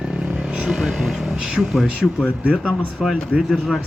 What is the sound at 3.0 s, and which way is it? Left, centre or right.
Speech, centre.